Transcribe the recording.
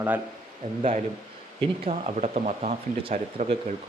എന്തായാലും എനിക്ക് അവിടുത്തെ മതാഫിന്റെ ചരിത്രമൊക്കെ കേൾക്കും.